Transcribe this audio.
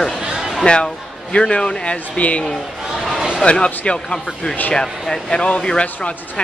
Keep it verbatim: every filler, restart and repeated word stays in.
Now, you're known as being an upscale comfort food chef. At, at all of your restaurants, it's kind